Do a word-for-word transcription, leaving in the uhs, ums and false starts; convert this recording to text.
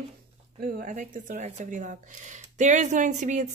Ooh, I like this little activity log. There is going to be a